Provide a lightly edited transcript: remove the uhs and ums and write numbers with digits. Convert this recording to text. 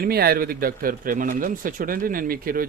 మీ ayurvedic doctor Premanandam. So చూడండి, నేను మీకు ఈరోజు